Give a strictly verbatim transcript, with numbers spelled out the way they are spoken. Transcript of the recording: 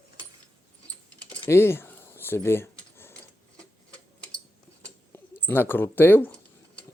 І собі накрутив.